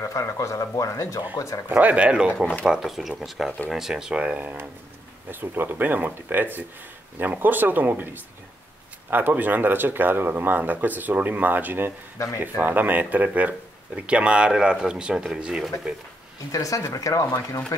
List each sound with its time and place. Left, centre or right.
0.0 s speech: left
1.7 s speech: right
5.3 s speech: right; by 15.7 s centre
16.5 s speech: left